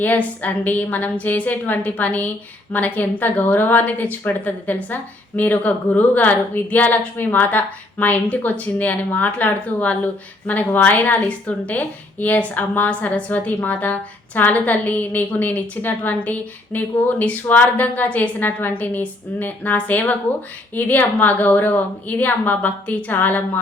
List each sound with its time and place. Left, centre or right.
0.0 s speech: left